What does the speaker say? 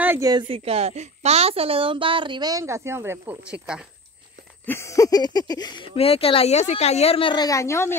Ay, Jessica, pásale, don Barry, venga, sí, hombre, puchica. Mire que la Jessica ayer me regañó, mire.